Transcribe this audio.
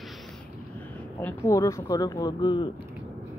I'm gonna pull this one because this one look good.